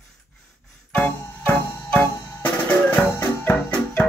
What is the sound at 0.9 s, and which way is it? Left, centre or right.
Music, centre.